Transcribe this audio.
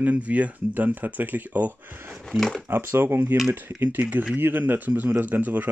Wir dann tatsächlich auch die Absaugung hier mit integrieren. Dazu müssen wir das Ganze wahrscheinlich